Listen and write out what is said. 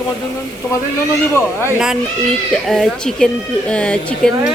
তোমাদের জন্য নিব। Naan with chicken.